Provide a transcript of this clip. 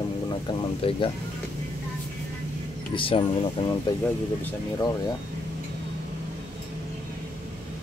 Menggunakan mentega, bisa menggunakan mentega juga bisa mirror ya.